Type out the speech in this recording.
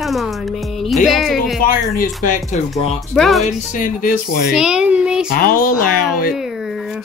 Come on, man. You better He wants a little fire in his pack too, Bronx. Go ahead and send it this way. Send me some I'll allow it.